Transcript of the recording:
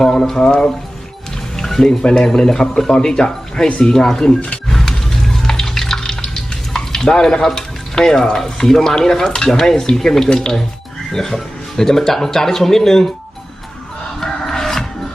องนะครับ เร่งไฟแรงไปเลยนะครับ ก็ตอนที่จะให้สีงาขึ้น ได้เลยนะครับ ให้สีประมาณนี้นะครับ อย่าให้สีเข้มจนเกินไปนะครับ เดี๋ยวจะมาจัดลงจานให้ชมนิดนึง